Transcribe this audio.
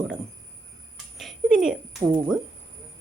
തുടങ്ങും. ഇതിന്റെ പൂവ്.